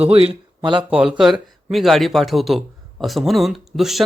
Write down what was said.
होईल, मला कॉल कर, मी गाडी पाठवतो, असं म्हणून दुष्यंत.